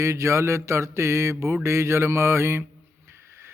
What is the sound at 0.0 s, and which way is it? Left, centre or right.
Speech, right.